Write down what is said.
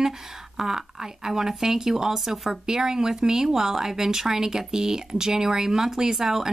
I want to thank you also for bearing with me while I've been trying to get the January monthlies out.